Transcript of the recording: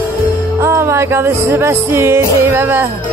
Oh my god, this is the best New Year's Eve ever.